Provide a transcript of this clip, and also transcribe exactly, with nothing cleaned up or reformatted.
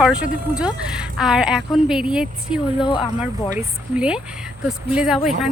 সরস্বতী পুজো, আর এখন বেরিয়েছি হলো আমার বরের স্কুলে। তো স্কুলে যাব এখান।